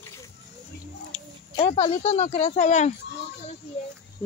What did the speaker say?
Ese palito no crece, ven.